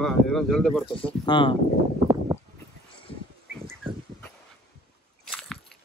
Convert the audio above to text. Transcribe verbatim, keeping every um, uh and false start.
ಏನೋ ಜಲ್ದಿ ಬರ್ತದೆ ಸರ್. ಹಾಂ.